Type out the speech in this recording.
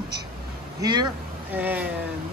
Here and.